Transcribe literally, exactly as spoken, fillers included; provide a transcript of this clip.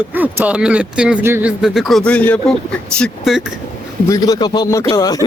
Tahmin ettiğimiz gibi biz dedikoduyu yapıp çıktık. Duygu'da kapanma kararı.